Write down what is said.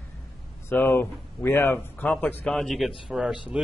So we have complex conjugates for our solution.